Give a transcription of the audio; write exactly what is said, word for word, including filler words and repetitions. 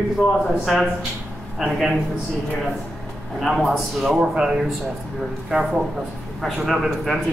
As I said, and again you can see here that enamel has lower values, so you have to be really careful because if you measure a little bit of dentin,